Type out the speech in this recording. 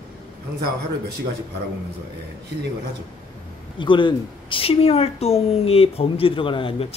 항상 하루에 몇 시간씩 바라보면서 힐링을 하죠. 이거는 취미 활동의 범주에 들어가나요? 아니면